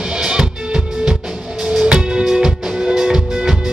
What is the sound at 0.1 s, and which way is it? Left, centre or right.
Music, centre.